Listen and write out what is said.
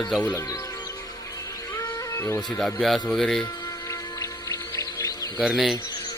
जाऊ लागले. व्यवस्थित अभ्यास वगैरे करणे.